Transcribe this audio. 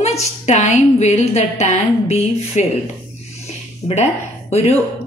Much time will the tank be filled? ഇവിടെ ഒരു